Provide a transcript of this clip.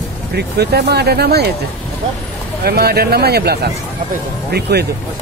Brico itu emang ada namanya itu? Apa? Emang ada namanya belakang? Apa itu? Brico itu.